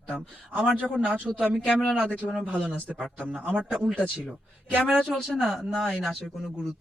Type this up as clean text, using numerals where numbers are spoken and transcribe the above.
আমার যখন নাচ হতো, আমি ক্যামেরা না দেখলে মানে ভালো নাচতে পারতাম না। আমারটা উল্টা ছিল, ক্যামেরা চলছে না, না এই নাচের কোনো গুরুত্ব।